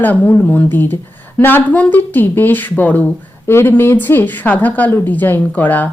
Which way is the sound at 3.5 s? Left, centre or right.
Left.